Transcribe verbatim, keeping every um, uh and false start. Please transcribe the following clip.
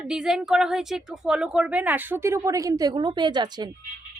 Design করা হয়েছে, একটু ফলো করবেন। আর সুতির উপরে কিন্তু এগুলো পেয়ে যাচ্ছেন।